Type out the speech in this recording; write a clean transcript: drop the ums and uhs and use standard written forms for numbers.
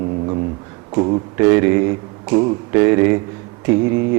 കൂട്ടരെ കൂട്ടരെ തിരിയെ.